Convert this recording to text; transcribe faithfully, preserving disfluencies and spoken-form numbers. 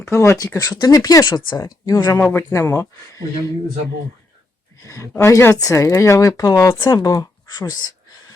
Пила тільки що. Ти не п'єш оце? Його вже, мабуть, нема. Ой, я забув. А я це, я, я випила оце, бо щось.